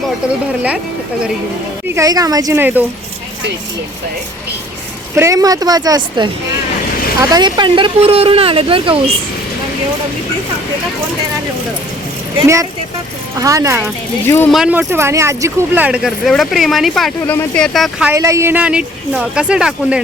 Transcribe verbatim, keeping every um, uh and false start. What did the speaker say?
Bottle भरल्यात, आता घरी घेऊन जाऊ. ती काही कामाची नाही तो. प्रेम महत्वाचं असतं. आता हे पंढरपूरवरून आलेत बरं का ऊस. मग एवढं मी ते सांगते ना, कोण देणार एवढं? मी आत- हा ना, जीव मन मोठं आणि आजी खूप लाड करते. एवढं प्रेमाने पाठवलं, मग ते आता खायला येणं आणि न- कसं टाकून देणार?